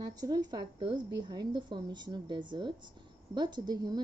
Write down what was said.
Natural factors behind the formation of deserts, but the human